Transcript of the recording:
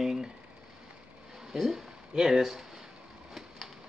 Is it? Yeah, it is.